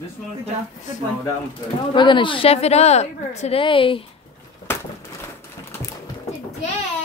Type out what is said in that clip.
Good job. Good one. No, that one's good. We're gonna chef it up today. Today.